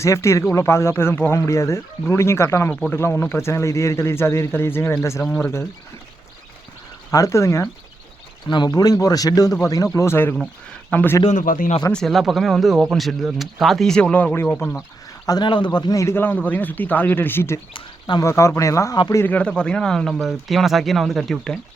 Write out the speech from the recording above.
Safety இருக்குது, உள்ள பாதுகாப்பு எதுவும் போக முடியாது. ப்ரூடிங்கும் கரெக்டாக நம்ம போட்டுக்கலாம், ஒன்றும் பிரச்சனை இல்லை. இது ஏறி தள்ளிடுச்சு அது ஏறி தள்ளிடுச்சுங்கிற எந்த சிரமமும் இருக்காது. அடுத்ததுங்க, நம்ம ப்ரூடிங் போகிற ஷெட்டு வந்து பார்த்திங்கன்னா க்ளோஸ் ஆகிருக்கணும். நம்ம ஷெட்டு வந்து பார்த்திங்கன்னா ஃப்ரெண்ட்ஸ் எல்லா பக்கமே வந்து ஓப்பன் ஷெட்டு, காற்று ஈஸியாக உள்ளே வரக்கூடிய ஓப்பன் தான். அதனால் வந்து பார்த்திங்கன்னா இதுக்கெல்லாம் வந்து பார்த்திங்கன்னா சுற்றி கார்கேட்டட் ஷீட்டு நம்ம கவர் பண்ணிடலாம். அப்படி இருக்கிற இடத்த பார்த்திங்கன்னா நான் நம்ம தீவன சாக்கியை நான் வந்து கட்டி விட்டேன்.